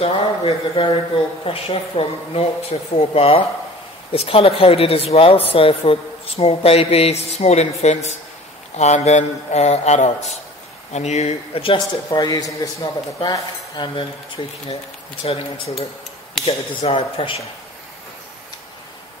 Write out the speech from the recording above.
With the variable pressure from 0 to 4 bar. It's color coded as well, so for small babies, small infants, and then adults. And you adjust it by using this knob at the back and then tweaking it and turning it until you get the desired pressure.